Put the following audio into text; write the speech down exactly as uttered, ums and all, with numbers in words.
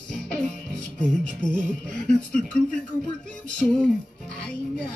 SpongeBob, it's the Goofy Goober theme song. I know.